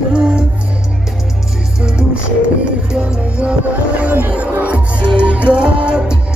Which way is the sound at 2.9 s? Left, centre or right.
Centre.